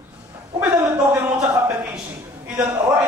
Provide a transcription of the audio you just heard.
ومادام الدور ديال المنتخب ما كاينش، إذا الرئيس.